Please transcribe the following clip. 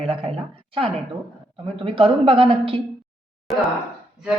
खायला छान येतो. त्यामुळे तुम्ही करून बघा नक्की. बघा, जर.